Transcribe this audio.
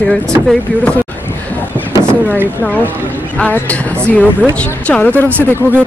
It's very beautiful. So right now at Zero Bridge, चारों तरफ से देखोगे।